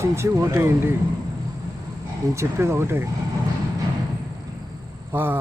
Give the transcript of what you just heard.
నుంచి ఓటేయండి. నేను చెప్పేది ఒకటే.